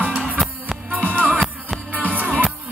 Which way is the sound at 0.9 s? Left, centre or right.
Right.